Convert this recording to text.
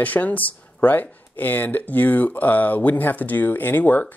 Right? And you wouldn't have to do any work.